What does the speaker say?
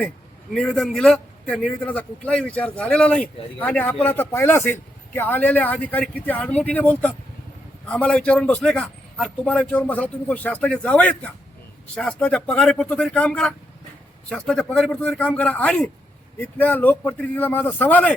निवेदन दिलं, त्या निवेदनाचा कुठलाही विचार झालेला नाही. आणि आपण आता पाहिलं असेल की आलेले अधिकारी किती आडमुठीने बोलतात. आम्हाला विचारून बसले का? अरे, तुम्हाला विचारून बसला, तुम्ही कोण शासनाचे जावई आहेत का? शासनाच्या पगारीपुरतं तरी काम करा, शासनाच्या पगारीपुरतं तरी काम करा. आणि इथल्या लोकप्रतिनिधीला माझा सवाल आहे.